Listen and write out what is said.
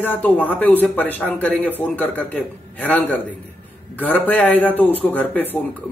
तो वहां पे उसे परेशान करेंगे, फोन कर करके हैरान कर देंगे। घर पे आएगा तो उसको घर पे फोन।